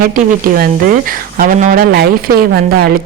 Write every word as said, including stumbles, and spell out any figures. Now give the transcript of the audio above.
Negativity வந்து அவனோட லைஃபே வந்து அழி.